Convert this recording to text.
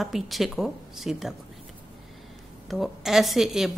पीछे को सीधा बुनेंगे। तो ऐसे ये।